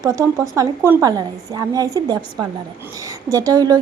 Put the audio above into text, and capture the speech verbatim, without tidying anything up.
প্রথম প্রশ্ন, আমি কোন পার্লারে আইছি? আমি আইছি দেবস পার্লারে, যেটা হইল।